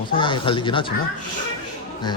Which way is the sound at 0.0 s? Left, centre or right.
Centre.